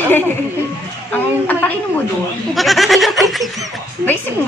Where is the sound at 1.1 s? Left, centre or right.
Centre.